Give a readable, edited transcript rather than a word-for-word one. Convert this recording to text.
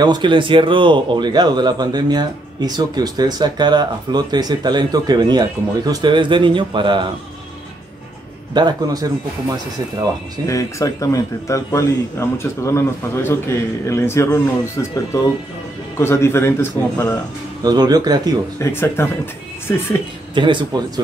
Digamos que el encierro obligado de la pandemia hizo que usted sacara a flote ese talento que venía, como dijo usted, desde niño, para dar a conocer un poco más ese trabajo, ¿sí? Exactamente, tal cual, y a muchas personas nos pasó eso, que el encierro nos despertó cosas diferentes como para... Nos volvió creativos. Exactamente, sí, sí. Tiene su